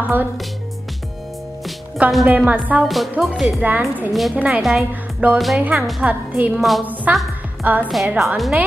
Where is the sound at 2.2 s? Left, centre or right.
Right.